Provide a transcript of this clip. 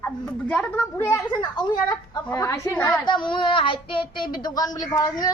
যেটা তোমার বুড়ে হয়ে গেছে না, আমি আর হ্যাঁ, আসি না। তা মুই হাইতে হাইতে দোকান বলি খরচ নিয়ে।